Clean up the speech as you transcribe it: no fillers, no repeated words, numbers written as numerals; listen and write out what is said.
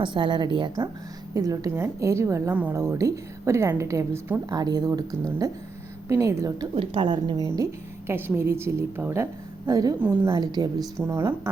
മസാല റെഡിയാക്കാം. ഇതിലോട്ട് ഞാൻ എരിവുള്ള മുളക് പൊടി ഒരു 2 table spoon add ചെയ്ത് കൊടുക്കുന്നുണ്ട്. പിന്നെ ഇതിലോട്ട് ഒരു കളറിന് വേണ്ടി കാശ്മീരി ചില്ലി പൗഡർ അതൊരു 3-4 ടേബിൾ സ്പൂണോളം.